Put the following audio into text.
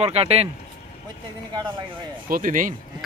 পর কাটেন? প্রত্যেকদিন কাটা লাগে ভাই। প্রতিদিন?